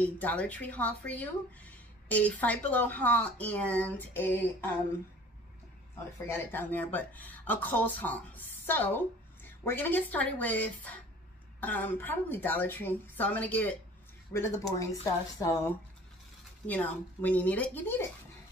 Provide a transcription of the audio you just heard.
Dollar Tree haul for you, a Five Below haul, and a, oh, I forgot it down there, but a Kohl's haul. So we're gonna get started with probably Dollar Tree. So I'm gonna get rid of the boring stuff. So, you know, when you need it, you need it.